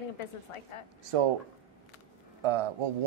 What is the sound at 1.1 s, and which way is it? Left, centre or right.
Speech, right.